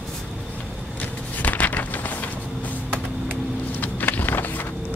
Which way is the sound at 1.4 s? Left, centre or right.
Left.